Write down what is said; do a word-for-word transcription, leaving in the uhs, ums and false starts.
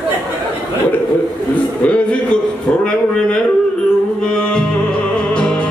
What, what, what is it? Forever and ever.